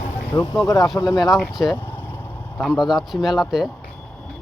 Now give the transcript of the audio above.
রূপনগরে আসলে মেলা হচ্ছে, তো আমরা যাচ্ছি মেলাতে।